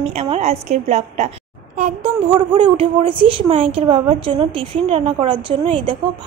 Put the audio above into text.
আমি আমার আজকের ব্লগটা। একদম ভোর ভোরে উঠে পড়েছি মায়াঙ্কের বাবার জন্য টিফিন রান্না করার জন্য। এই দেখো।